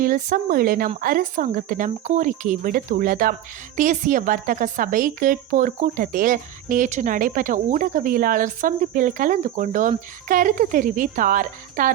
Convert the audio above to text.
சம்மேளனம் அரசாங்கத்திடம் கோரிக்கை விடுத்துள்ளது. தேசிய வர்த்தக சபை கேட்போர் கூட்டத்தில் நேற்று நடைபெற்ற ஊடகவியலாளர் சந்திப்பில் கலந்து கொண்டு கருத்து தெரிவித்தார்.